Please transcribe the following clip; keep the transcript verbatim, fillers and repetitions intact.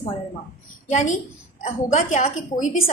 Smaller amount. यानी होगा क्या कि कोई भी।